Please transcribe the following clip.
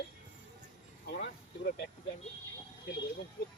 আমরা ত্রিপুরা প্র্যাকটিসে আসবো, খেলবো এবং।